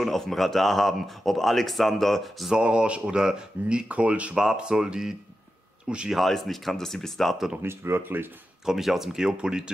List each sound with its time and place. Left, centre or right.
0.0 s speech: centre
2.5 s speech: right
3.9 s speech: right
4.6 s speech: centre
6.1 s speech: centre
7.6 s speech: right
8.6 s speech: centre
9.4 s speech: right